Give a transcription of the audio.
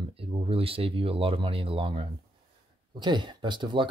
It will really save you a lot of money in the long run. Okay, best of luck.